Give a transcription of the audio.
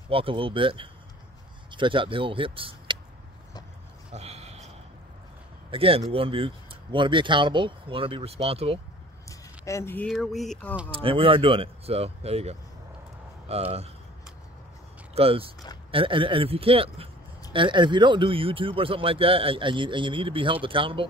Walk a little bit, stretch out the old hips. Again, we want to be accountable, we want to be responsible. And here we are. And we are doing it. So there you go. Because and if you can't, and if you don't do YouTube or something like that, and you need to be held accountable,